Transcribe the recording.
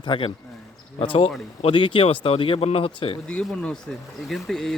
থাকেন? হ্যাঁ। আচ্ছা, ওদিকে কি অবস্থা? ওদিকে বন্যা হচ্ছে? ওদিকে বন্যা হচ্ছে, এখান থেকে।